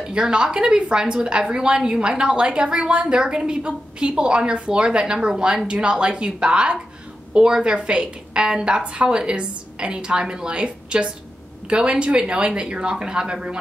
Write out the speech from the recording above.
You're not going to be friends with everyone. You might not like everyone. There are going to be people on your floor that, number one, do not like you back, or they're fake. And that's how it is any time in life. Just go into it knowing that you're not going to have everyone.